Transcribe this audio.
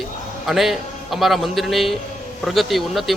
અને અમારા મંદિરની પ્રગતિ, ઉન્નતિ.